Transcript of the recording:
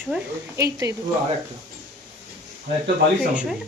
হয়ে এই তো এই দুটো। আর একটা বালিশ। ফ্রেশ হয়ে।